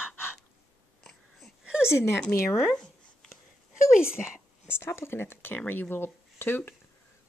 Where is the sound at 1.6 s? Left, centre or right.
Centre.